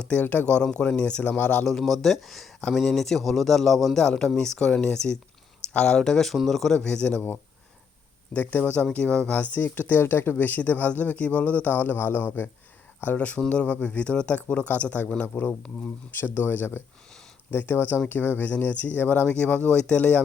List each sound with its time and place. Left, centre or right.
0.1 s speech: left
1.6 s a man's voice: centre
4.0 s speech: centre
6.7 s speech: centre
8.5 s speech: left
9.4 s speech: left
10.0 s speech: left
13.1 s speech: left
20.0 s speech: left